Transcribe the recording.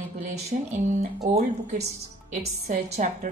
Manipulation. In old book it's chapter.